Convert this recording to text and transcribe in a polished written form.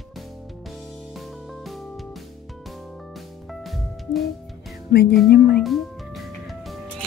Nih, mejanya main.